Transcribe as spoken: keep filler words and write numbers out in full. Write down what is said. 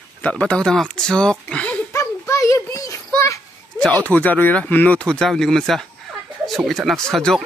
Dalba tau dangak chok. Chao thoja roira mno thoja uni gimsa song cha nak sajok.